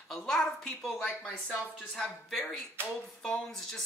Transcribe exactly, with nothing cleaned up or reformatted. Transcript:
A lot of people like myself just have very old phones just